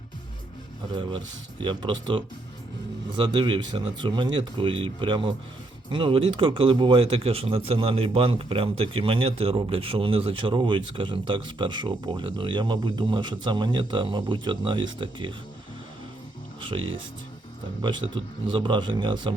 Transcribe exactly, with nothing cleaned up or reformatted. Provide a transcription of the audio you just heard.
Реверс. Я просто задивився на цю монетку і прямо. Ну, рідко коли буває таке, що Національний банк прям такі монети роблять, що вони зачаровують, скажімо так, з першого погляду. Я, мабуть, думаю, що ця монета, мабуть, одна із таких, що є. Так, бачите, тут зображення.